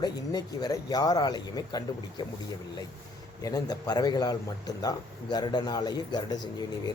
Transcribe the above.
இன்னைக்கு வரை யாராலையுமே கண்டுபிடிக்க முடியவில்லை. ஏன்னா இந்த பறவைகளால் மட்டும்தான் கருடனாலேயும் கருட சஞ்சீவினி.